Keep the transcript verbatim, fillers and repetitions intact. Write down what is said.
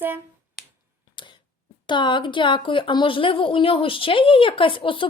Так, дякую. А можливо, у нього ще є якась особлива?